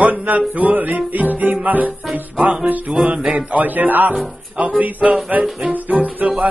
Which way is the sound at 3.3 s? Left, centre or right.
Right.